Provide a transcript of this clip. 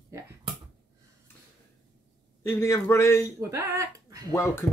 Yeah. Evening, everybody. We're back. Welcome.